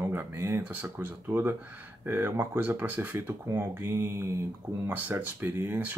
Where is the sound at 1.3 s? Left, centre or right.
Right.